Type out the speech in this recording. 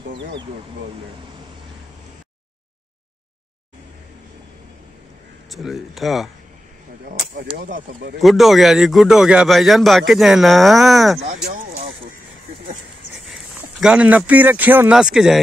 चलो जी, था गुड हो गया जी, गुड हो गया भाईजान। बाकी जाए ना गन नप्पी रखे और नस के जाए।